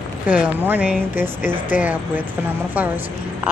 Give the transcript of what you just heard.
Good morning. This is Deb with Phenomenal Flowers.